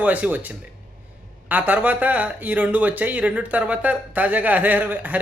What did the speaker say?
వాసి వచ్చింది. ఆ తర్వాత ఈ రెండు వచ్చాయి. ఈ రెండు తర్వాత తాజాగా హరిహర.